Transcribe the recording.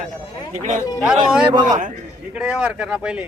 इकडे व्यवहार करणार पहिले.